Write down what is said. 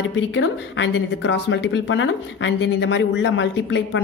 பிரிக்கணும். And then இது cross multiple பண்ணணும். அண்ட் then இந்த மாதிரி உள்ள மல்டிப்ளை.